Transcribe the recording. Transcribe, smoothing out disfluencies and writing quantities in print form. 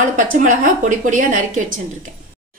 4 பச்சை மிளகா பொடி பொடியாக நறுக்கி வச்சுருக்கேன்.